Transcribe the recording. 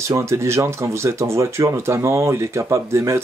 Intelligente quand vous êtes en voiture notamment, il est capable d'émettre